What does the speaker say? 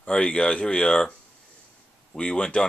Alright, you guys, here we are. We went down.